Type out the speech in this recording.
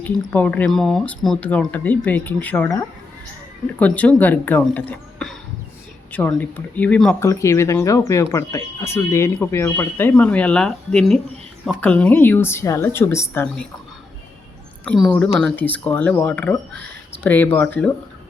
Baking powder ఏమో స్మూత్గా ఉంటుంది, బేకింగ్ సోడా కొంచెం గరుగ్గా ఉంటుంది. చూడండి, ఇప్పుడు ఇవి మొక్కలకి ఏ విధంగా ఉపయోగపడతాయి, అసలు దేనికి ఉపయోగపడతాయి, మనం ఎలా దీన్ని మొక్కల్ని యూజ్ చేయాలో చూపిస్తాను మీకు. ఈ మూడు మనం తీసుకోవాలి: water, spray bottle.